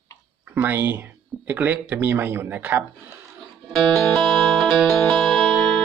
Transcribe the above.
ไมค์เล็กๆ จะมีไมค์อยู่นะครับ